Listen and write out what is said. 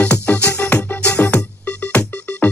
(no speech)